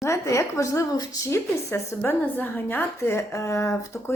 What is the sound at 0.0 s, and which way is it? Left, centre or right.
A woman's voice, left.